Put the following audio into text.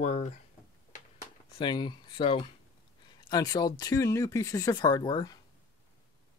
Thing. So I installed two new pieces of hardware.